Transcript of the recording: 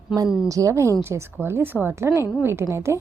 మంచిగా వేయించేసుకోవాలి. సో అట్లా నేను వీటిని అయితే